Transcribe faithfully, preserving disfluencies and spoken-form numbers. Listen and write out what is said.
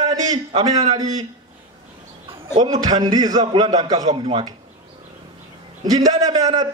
Ndani amene anali omuthandiza kulanda mkazi wa mwini wake? Ndi ndani amene?